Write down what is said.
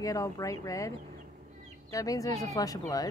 Get all bright red. That means there's a flush of blood.